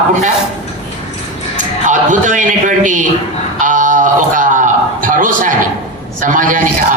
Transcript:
కాకుండా అద్భుతమైనటువంటి ఒక భరోసాని సమాజానికి.